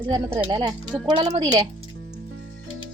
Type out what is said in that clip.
ഇത് തരണത്രല്ലേ അല്ലേ? ചുക്കുള്ളെല്ലാം മതിയില്ലേ?